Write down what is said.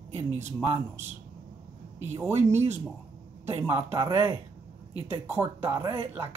en mis manos, y hoy mismo te mataré y te cortaré la